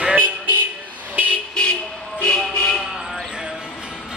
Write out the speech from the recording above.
Where is Orion?